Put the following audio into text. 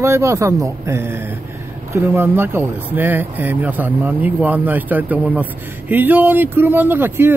ライバーさんの、車の中をですね、皆さんにご案内したいと思います。非常に車の中綺麗。